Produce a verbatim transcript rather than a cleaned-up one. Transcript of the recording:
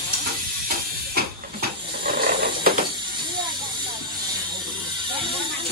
(no speech)